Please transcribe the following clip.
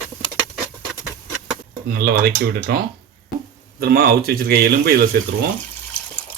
நல்லா வதக்கி விட்டுட்டோம். திரும்ப அவிச்சு வச்சுருக்க எலும்பு இதில் சேர்த்துருவோம்.